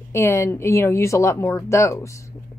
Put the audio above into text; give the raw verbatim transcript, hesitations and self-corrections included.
And, you know, use a lot more of those.